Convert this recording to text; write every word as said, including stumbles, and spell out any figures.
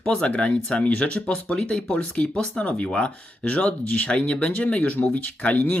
Poza granicami Rzeczypospolitej Polskiej postanowiła, że od dzisiaj nie będziemy już mówić Kaliningrad.